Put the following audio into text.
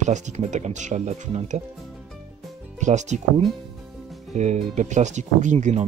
ፕላስቲክ መጠቀም ትችላላችሁ እናንተ። በፕላስቲኩ ring ነው።